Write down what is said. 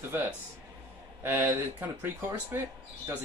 The verse. The kind of pre-chorus bit does.